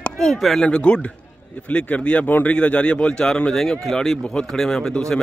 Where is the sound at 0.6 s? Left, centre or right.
Centre.